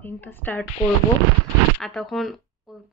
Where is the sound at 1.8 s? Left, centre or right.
Centre.